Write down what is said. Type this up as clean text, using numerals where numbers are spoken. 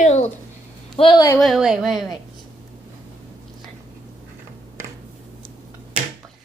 Wait, wait, wait, wait, wait, wait.